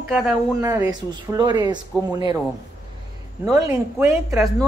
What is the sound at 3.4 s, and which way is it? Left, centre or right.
A woman's voice, centre.